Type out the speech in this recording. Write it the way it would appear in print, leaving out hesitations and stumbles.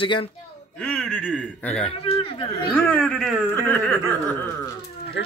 Again? Okay.